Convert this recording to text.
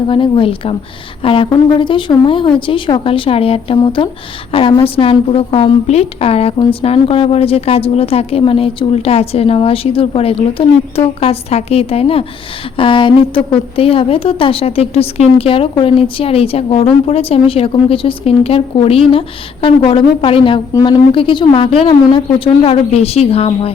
অনেক welcome. আর এখন ঘড়িতে সময় হয়েছে সকাল 8:30 মতন। আর আমার স্নান পুরো কমপ্লিট। আর এখন স্নান করার পরে যে কাজগুলো থাকে, মানে চুলটা আঁচড়ে নেওয়া, সিঁদুর পরে, এগুলো তো নিত্য কাজ থাকেই, তাই না? নিত্য করতেই হবে। তো তার সাথে একটু স্কিন কেয়ারও করে নিচ্ছি। আর এই যা গরম পড়েছে, আমি সেরকম কিছু স্কিন কেয়ার করিই না, কারণ গরমে পারি না, মানে মুখে কিছু মাখলে না মনে হয় প্রচণ্ড আরও বেশি ঘাম হয়।